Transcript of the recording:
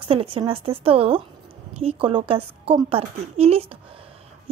Seleccionaste todo y colocas compartir y listo.